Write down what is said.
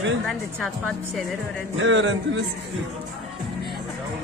Ben de çat pat bir şeyler öğrendim. Ne öğrendiniz?